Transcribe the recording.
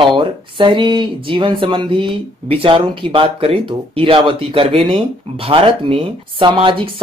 और शहरी जीवन संबंधी विचारों की बात करें तो इरावती कर्वे ने भारत में सामाजिक